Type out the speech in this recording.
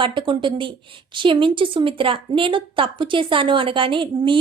పట్టుకుంటుంది. క్షమించు సుమిత్ర, నేను తప్పు చేశాను అనగానే.